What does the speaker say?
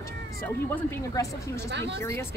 So he wasn't being aggressive, he was just being curious.